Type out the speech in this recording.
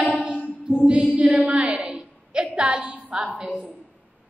Duden ɲɛnɛma yɛrɛ ye, e taali fa fɛ so.